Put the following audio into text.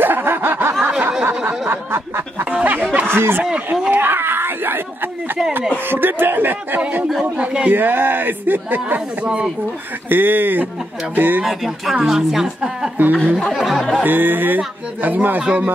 She's Nĩ tele. Yes. Asu masoma.